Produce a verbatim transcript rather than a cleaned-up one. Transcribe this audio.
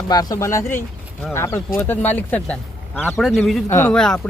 બારસો બનાસ રહી. હા. આપણે પોતે જ માલિક છે તાન. આપણે જ ને, બીજું કોણ હોય આપણે?